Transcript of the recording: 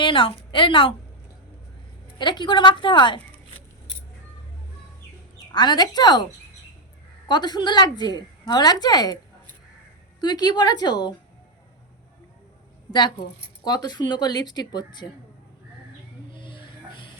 এ নাও, এ নাও। এটা কি করে মাখতে হয়? আনা দেখছো কত সুন্দর লাগছে, ভালো লাগছে? তুমি কি পরেছো? দেখো কত সুন্দর করে লিপস্টিক পরছে।